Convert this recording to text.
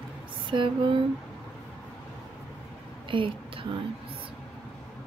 7, 8 times.